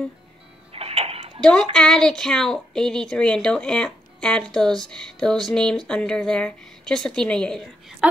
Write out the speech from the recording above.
Don't add account 83 and don't add those names under there. Just Athena Yater.